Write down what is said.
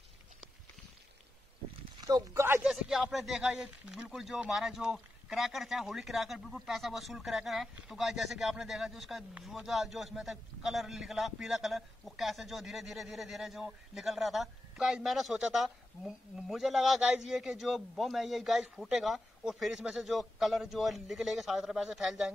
तो गाइस जैसे कि आपने देखा ये बिल्कुल जो हमारा जो क्रैकर्स है होली क्रैकर, बिल्कुल पैसा वसूल क्रैकर है। तो गाइस जैसे कि आपने देखा जो उसका वो जो उसमें तक कलर निकला, पीला कलर, वो कैसे जो धीरे धीरे धीरे धीरे जो निकल रहा था। गाइस मैंने सोचा था, मुझे लगा गाइस ये कि जो बम है ये गाइस फूटेगा और फिर इसमें से जो कलर जो निकलेगा सारे तरफ ऐसे फैल जाएंगे।